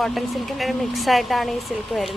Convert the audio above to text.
Cotton സിൽക്കിന്റെ ഒരു mix ആയിട്ടാണ് ഈ സിൽക്ക് വരുന്നത്.